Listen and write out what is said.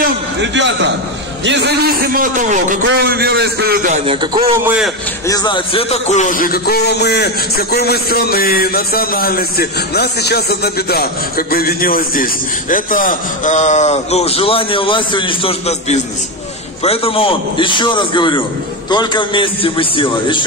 Ребята, независимо от того, какого мы вероисповедания, какого мы, не знаю, цвета кожи, с какой мы страны, национальности, нас сейчас одна беда как бы объединила здесь. Это ну, желание власти уничтожить наш бизнес. Поэтому, еще раз говорю, только вместе мы сила. Еще